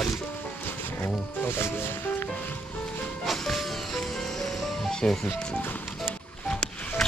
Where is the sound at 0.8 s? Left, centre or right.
Left.